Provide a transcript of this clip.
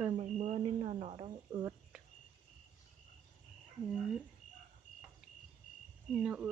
Trời mới mưa nên là nó đang ướt. Nó ướt.